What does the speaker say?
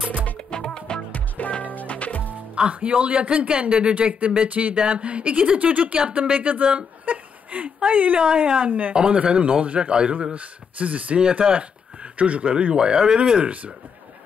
Ah yol yakınken dönecektim be Çiğdem. İki de çocuk yaptım be kızım. Ay ilahi anne. Aman efendim ne olacak, ayrılırız. Siz isteyin yeter. Çocukları yuvaya veriveririz.